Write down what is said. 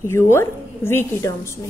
U और we की terms में।